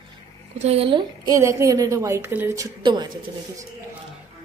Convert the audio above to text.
কোথায় গেল? এ দেখ, এখানে একটা হোয়াইট কালারের ছোট্ট মাছ আছে, দেখিস।